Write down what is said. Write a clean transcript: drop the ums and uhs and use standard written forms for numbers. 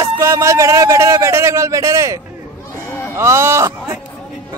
मस्त बैठे रहे, बैठे रहे, बैठे रहे, बैठे रहे।